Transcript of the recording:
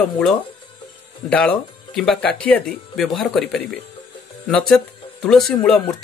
ମୂଳ, ଡାଳ କିମ୍ବା କାଠି ଆଦି ବ୍ୟବହାର କରିପାରିବେ। ନଚେତ୍ ତୁଳସୀ ମୂଳ ମୂର୍ତ୍ତି।